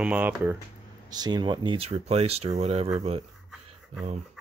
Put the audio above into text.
Them up or seeing what needs replaced or whatever, but